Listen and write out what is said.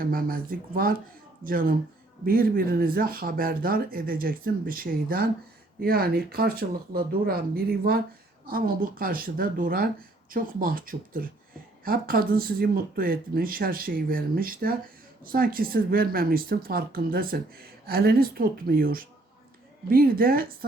Memezlik var canım. Birbirinize haberdar edeceksin bir şeyden. Yani karşılıklı duran biri var ama bu karşıda duran çok mahcuptur. Hep kadın sizi mutlu etmiş, her şeyi vermiş de sanki siz vermemişsin, farkındasın. Eliniz tutmuyor. Bir de.